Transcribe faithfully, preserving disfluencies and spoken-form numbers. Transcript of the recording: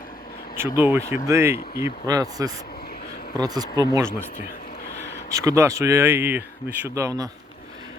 Чудових ідей і процес, працеспроможності. Шкода, що я її нещодавно.